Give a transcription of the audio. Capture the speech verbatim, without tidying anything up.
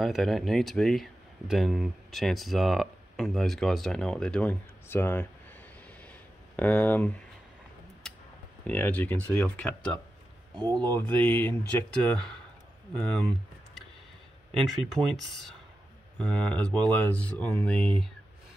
They don't need to be, then chances are those guys don't know what they're doing. So, um, yeah, as you can see, I've capped up all of the injector um, entry points, uh, as well as on the